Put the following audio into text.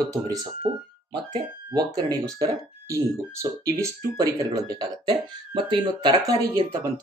ಕೊತ್ತಂಬರಿ ಸೊಪ್ಪು ಮತ್ತು ಒಗ್ಗರಣೆಗೋಸ್ಕರ ಇಂಗು. ಸೊ ಇವಿಷ್ಟು ಪರಿಕರಗಳು ಬೇಕಾಗುತ್ತೆ. ಮತ್ತು ಇನ್ನು ತರಕಾರಿಗೆ ಅಂತ ಬಂತು.